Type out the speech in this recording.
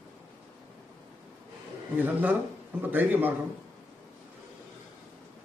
நீங்கள் எல்லாரும் ரொம்ப தைரியமாக இருக்கணும்.